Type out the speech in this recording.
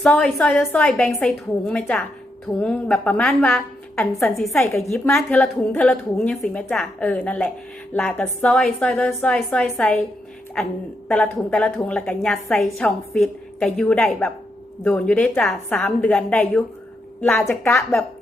ซอยซอยซอยแบ่งใส่ถุงแหมจ้ะ ถุงแบบประมาณว่า อันซันสิใส่ก็หยิบมาเทื่อละถุงเทื่อละถุงจั่งซี้แหมจ้ะ เออ นั่นแหละ หล้าก็ซอยซอยซอยซอยซอยใส่อันแต่ละถุงแต่ละถุง แล้วก็ยัดใส่ช่องฟรีซ ก็อยู่ได้แบบโดนอยู่เด้จ้ะ 3 เดือนได้อยู่ หล้าจะกะแบบ